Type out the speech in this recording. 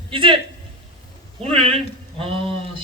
이제 오늘.